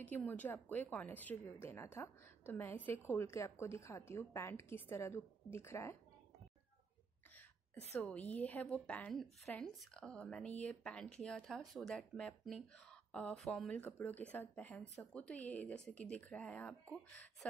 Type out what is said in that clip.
क्योंकि मुझे आपको एक ऑनेस्ट रिव्यू देना था। तो मैं इसे खोल के आपको दिखाती हूँ पैंट किस तरह दिख रहा है। ये है वो पैंट फ्रेंड्स। मैंने ये पैंट लिया था सो that मैं अपने फॉर्मल कपड़ों के साथ पहन सकूँ। तो ये जैसे कि दिख रहा है आपको।